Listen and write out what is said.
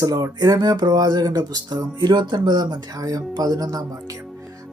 യിരെമ്യാ പ്രവാചകന്റെ പുസ്തകം 29-ാം അധ്യായം 11-ാം വാക്യം.